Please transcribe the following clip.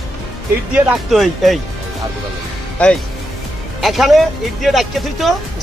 ইট দিয়ে ডাকতো, এই এই এই এখানে ইট দিয়ে ডাকতে থইতো।